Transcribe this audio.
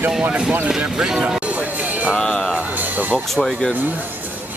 Don't want to go under that bridge. The Volkswagen.